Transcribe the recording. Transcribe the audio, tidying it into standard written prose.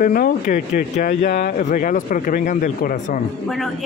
¿No? Que haya regalos, pero que vengan del corazón. Bueno,